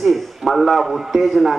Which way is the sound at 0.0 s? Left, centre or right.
Centre.